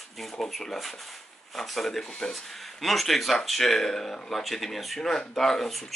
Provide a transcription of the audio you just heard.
Din colțurile astea. Da? Să le decupez. Nu știu exact la ce dimensiune, dar în sub